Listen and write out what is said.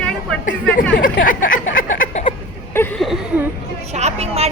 Shopping ಮಾಡಿ.